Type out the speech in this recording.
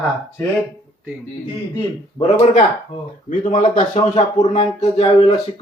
छेद 3. 3, बरोबर का? हो. मी तुम्हाला दशांश अपूर्णांक ज्या वेळेला शिक.